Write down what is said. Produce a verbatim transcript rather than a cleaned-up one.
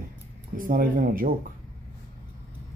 It's not even a joke.